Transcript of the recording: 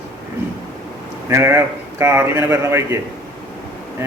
ഞങ്ങനെ കാറിലിങ്ങനെ വരുന്ന വഴിക്ക്.